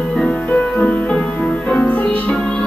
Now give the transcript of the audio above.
(no speech)